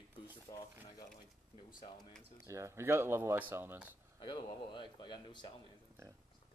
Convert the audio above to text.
Booster box and I got like no Salamences. Yeah, we got level X Salamence. I got a level X, but I got no Salamence. Yeah.